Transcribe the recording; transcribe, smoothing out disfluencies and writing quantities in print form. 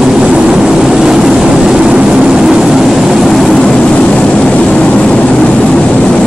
(no speech)